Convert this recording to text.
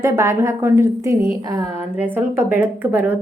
ಬಾಗಿಲು ಹಾಕ್ಕೊಂಡಿರ್ತೀನಿ, ಅಂದರೆ ಸ್ವಲ್ಪ ಬೆಳಕು ಬರೋ.